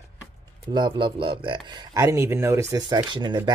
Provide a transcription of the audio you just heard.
Love, love, love that. I didn't even notice this section in the back.